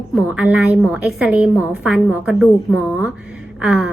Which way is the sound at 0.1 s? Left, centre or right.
Centre.